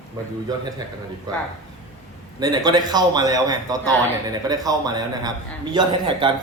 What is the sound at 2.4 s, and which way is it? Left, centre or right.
Speech, centre.